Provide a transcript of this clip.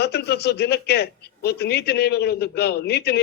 ಸ್ವಾತಂತ್ರ್ಯೋತ್ಸವ ದಿನಕ್ಕೆ ಇವತ್ತು ನೀತಿ ನಿಯಮಗಳು ನೀತಿ.